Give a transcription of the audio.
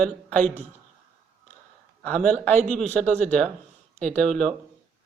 ID, আমেল ID বিষয়টা যেটা, এটা হইল।